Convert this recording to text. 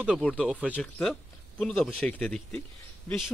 Bu da burada ufacıktı. Bunu da bu şekilde diktik. Ve şu